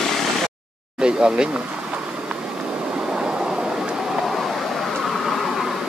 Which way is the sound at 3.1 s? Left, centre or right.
Centre.